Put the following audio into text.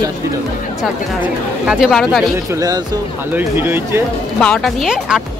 4 দিন হবে। 4 দিন হবে। আজকে 12 তারিখ। চলে আসো, ভালোই ভিড় হয়েছে। 12টা দিয়ে 8।